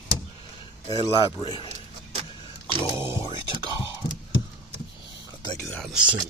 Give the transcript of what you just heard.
And library. Glory to God. I think it's out of sync.